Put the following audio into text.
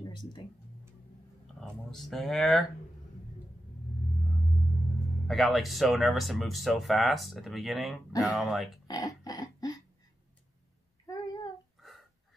Or something. Almost there. I got like so nervous it moved so fast at the beginning. Now I'm like, Hurry up.